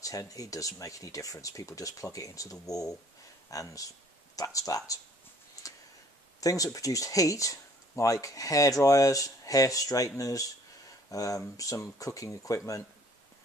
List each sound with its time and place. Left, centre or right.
0.0 s speech: left
5.6 s a sound: left
6.4 s speech: left